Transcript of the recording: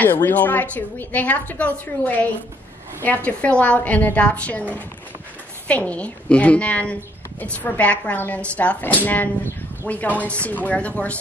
Yeah, we try to. They have to go through they have to fill out an adoption thingy, and then it's for background and stuff, and then we go and see where the horse